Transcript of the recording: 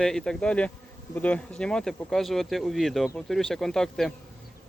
І так далі. Буду знімати, показувати у відео. Повторюся, контакти.